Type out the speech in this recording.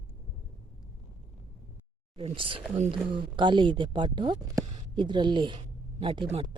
Friends, ಒಂದು ಖಾಲಿ ಇದೆ ಪಾಟು, ಇದರಲ್ಲಿ ನಾಟಿ ಮಾಡ್ತಾ.